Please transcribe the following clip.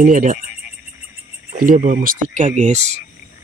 Ini ada, dia bawa mustika guys.